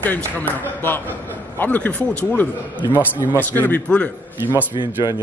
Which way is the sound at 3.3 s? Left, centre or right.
Left.